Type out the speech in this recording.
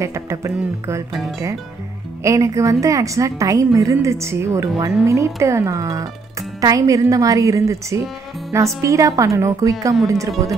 Dub டப்புன்னு girl பண்ணிட்டேன். எனக்கு வந்து ஆக்சுவலாக டைம் இருந்துச்சு, ஒரு 1 மினிட் நான் டைம் இருந்த மாதிரி இருந்துச்சு. நான் ஸ்பீடாக பண்ணணும், குயிக்காக முடிஞ்சிட போது.